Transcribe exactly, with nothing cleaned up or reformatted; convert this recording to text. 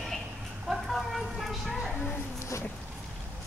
What color is my shirt?